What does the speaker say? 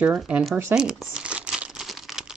And her saints.